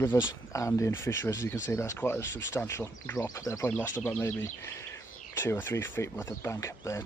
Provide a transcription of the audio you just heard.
Rivers and in fisheries, as you can see, that's quite a substantial drop. They've probably lost about maybe 2 or 3 feet worth of bank there.